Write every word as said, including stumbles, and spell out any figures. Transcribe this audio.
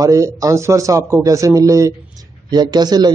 हमारे आंसर्स आपको कैसे मिले या कैसे लगे।